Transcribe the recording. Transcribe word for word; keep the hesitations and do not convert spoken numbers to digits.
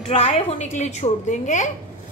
Dry होने के लिए छोड़ देंगे।